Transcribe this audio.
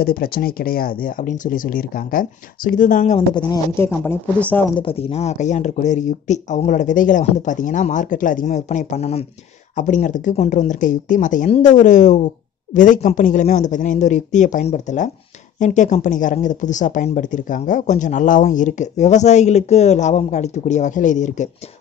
அது பிரச்சனை கிடையாது அப்படின்னு சொல்லியிருக்காங்க. ஸோ இதுதாங்க வந்து பார்த்திங்கன்னா என்கே கம்பெனி புதுசாக வந்து பார்த்திங்கன்னா கையாண்டக்கூடிய ஒரு யுக்தி. அவங்களோட விதைகளை வந்து பார்த்திங்கன்னா மார்க்கெட்டில் அதிகமாக விற்பனை பண்ணணும் அப்படிங்கிறதுக்கு கொண்டு வந்திருக்க யுக்தி. மற்ற எந்த ஒரு விதை கம்பெனிகளுமே வந்து பார்த்திங்கன்னா எந்த ஒரு யுக்தியை பயன்படுத்தலை. என்கே கம்பெனிக்காரங்க இதை புதுசாக பயன்படுத்தியிருக்காங்க. கொஞ்சம் நல்லாவும் இருக்குது, விவசாயிகளுக்கு லாபம் அளிக்கக்கூடிய வகையில் இது இருக்குது.